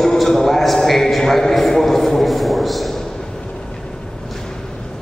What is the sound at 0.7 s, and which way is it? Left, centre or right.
Speech, centre.